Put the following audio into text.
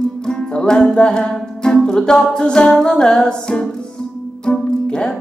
To lend a hand to the doctors and the nurses. Get